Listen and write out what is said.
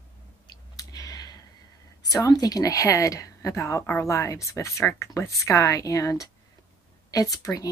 So I'm thinking ahead about our lives with Sky, and it's bringing